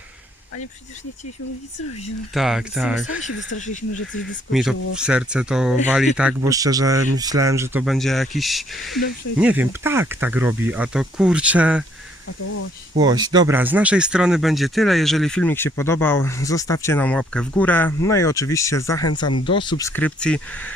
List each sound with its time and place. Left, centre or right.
2.3 s speech: centre
4.5 s speech: centre
13.0 s speech: centre